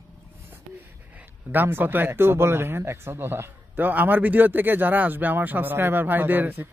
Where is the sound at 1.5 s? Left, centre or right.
Right.